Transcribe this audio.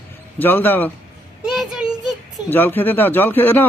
জল দাও, জল খেতে দাও, জল খেতে নাও।